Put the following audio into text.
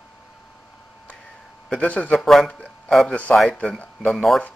But this is the front of the site, the north